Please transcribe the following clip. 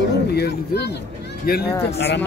Olur mu? Yerli değil mi? Yerli de.